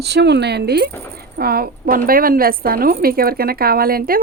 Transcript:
కొంచెం ఉన్నాయండి. One by one వేస్తాను. మీకు ఎవరికైనా కావాలి అంటే.